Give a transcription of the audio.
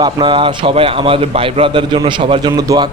আপনারা সবাই আমাদের ভাই ব্রাদার জন্য সবার জন্য দোয়া।